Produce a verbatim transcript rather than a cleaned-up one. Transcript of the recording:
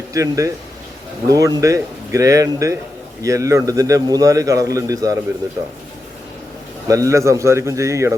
ഉണ്ട്, ബ്ലൂ ഉണ്ട്, ഗ്രേ ഉണ്ട്, യെല്ലോ ഉണ്ട്. ഇതിന്റെ മൂന്നാല് കളറിലുണ്ട് ഈ സാധനം വരുന്നത് കേട്ടോ. നല്ല സംസാരിക്കും ചെയ്യും. ഇണ.